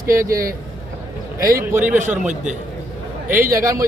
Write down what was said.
যে এই পরিবেশের মধ্যে, এই জায়গার মধ্যে।